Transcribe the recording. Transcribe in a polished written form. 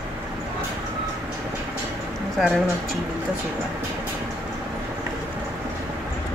Vamos a agarrar unos chilitos igual.